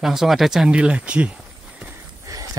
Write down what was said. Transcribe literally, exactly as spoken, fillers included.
Langsung ada candi lagi.